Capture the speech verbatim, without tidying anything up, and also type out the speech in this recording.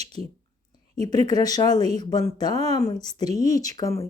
І прикрашали їх бантами, стрічками.